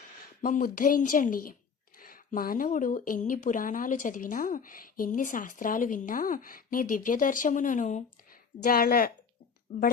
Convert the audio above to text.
మమ్ముద్ధరించండి. మానవుడు ఎన్ని పురాణాలు చదివినా, ఎన్ని శాస్త్రాలు విన్నా నీ దివ్య దర్శమునను జాల.